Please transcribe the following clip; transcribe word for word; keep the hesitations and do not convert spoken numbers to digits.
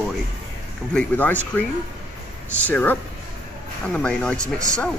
Complete with ice cream, syrup, and the main item itself.